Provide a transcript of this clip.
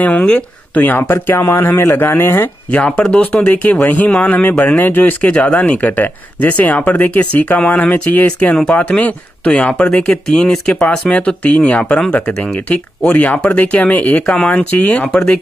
होंगे। तो यहाँ पर क्या मान हमें लगाने हैं, यहाँ पर दोस्तों देखिए वही मान हमें भरने हैं जो इसके ज्यादा निकट है। जैसे यहाँ पर देखिए सी का मान हमें चाहिए इसके अनुपात में, तो यहाँ पर देखिए 3 इसके पास में है तो 3 यहाँ पर हम रख देंगे, ठीक। और यहाँ पर देखिए हमें ए का मान चाहिए, यहाँ पर देखिए।